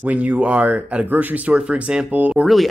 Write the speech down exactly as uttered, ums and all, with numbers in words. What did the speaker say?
When you are at a grocery store, for example, or really